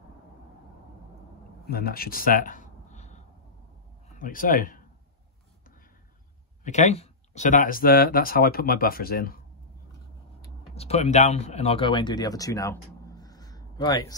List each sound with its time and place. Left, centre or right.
1.7 s a man's voice: left
4.2 s speech: left
6.6 s speech: left
10.7 s speech: centre
13.2 s a sound: centre